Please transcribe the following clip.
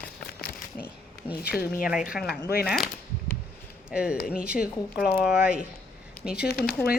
นี่มีชื่อมีอะไรข้างหลังด้วยนะ เออ มีชื่อครูกลอย มีชื่อคุณครูใน